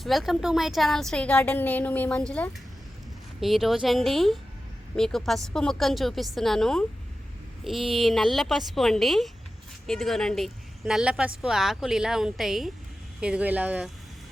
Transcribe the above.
Welcome to my channel Sri garden. నేను మీ మంజుల. ఈరోజండి మీకు పసుపు మొక్కను చూపిస్తున్నాను. ఈ నల్ల పసుపు అండి. ఇదిగోనండి, నల్ల పసుపు ఆకులు ఇలా ఉంటాయి. ఇదిగో ఇలా.